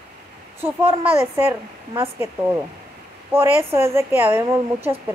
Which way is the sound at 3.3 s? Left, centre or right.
Centre.